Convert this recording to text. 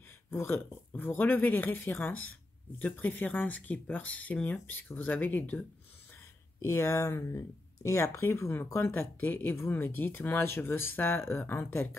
Vous relevez les références, de préférence Keepers, c'est mieux puisque vous avez les deux. Et après, vous me contactez et vous me dites, moi, je veux ça en tel.